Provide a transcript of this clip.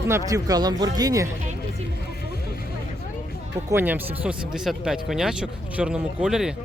Автівка Lamborghini. По коням 775 конячок в чорному кольорі.